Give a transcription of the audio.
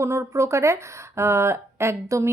কোনো প্রকারের একদমই।